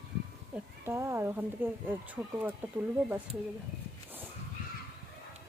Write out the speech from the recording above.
একটা, আর ওখান থেকে ছোট একটা তুলবো, ব্যাস হয়ে যাবে।